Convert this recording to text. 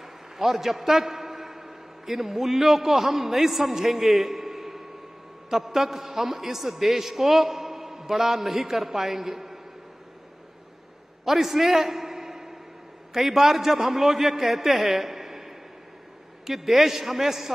और जब तक इन मूल्यों को हम नहीं समझेंगे तब तक हम इस देश को बड़ा नहीं कर पाएंगे। और इसलिए कई बार जब हम लोग ये कहते हैं कि देश हमें।